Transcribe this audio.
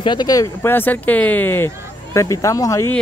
Fíjate que puede ser que repitamos ahí.